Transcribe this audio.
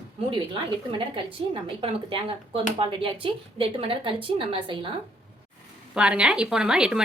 மூடி வைக்கலாம். 8 மணி நேரம் கழிச்சு நம்ம இப்போ நமக்கு தேங்காய் கோதுமை பால் ரெடி ஆயிடுச்சு. இந்த 8 மணி நேரம் கழிச்சு நம்ம செய்யலாம். பாருங்க, இப்போ நம்ம 8 மணி